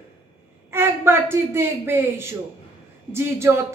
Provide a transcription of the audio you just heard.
একবারটি দেখবে এসো, জি যত।